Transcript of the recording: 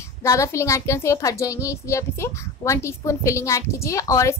ज़्यादा filling add करने से ये फट जाएंगे, इसलिए आप इसे 1 teaspoon filling add कीजिए और इस।